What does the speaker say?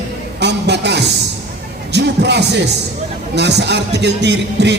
Ang batas. Due process. Nasa Article 3.